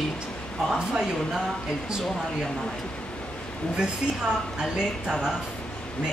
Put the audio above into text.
עפה יונה אל צוהר ימי, ובפיה עלה טרף.